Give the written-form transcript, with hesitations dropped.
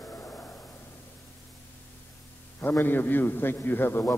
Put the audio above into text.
How many of you think you have the love